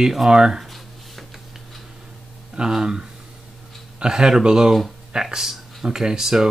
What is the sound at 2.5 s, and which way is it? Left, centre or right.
Speech, centre.